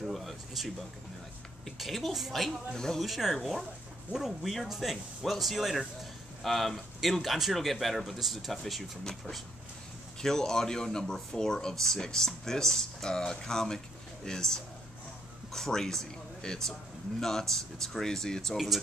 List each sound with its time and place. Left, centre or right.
0.0 s speech: centre
3.0 s speech: centre
10.2 s speech: centre